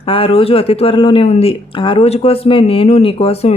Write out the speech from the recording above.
ఆ రోజు అతి త్వరలోనే ఉంది. ఆ రోజు కోసమే నేను నీ కోసం.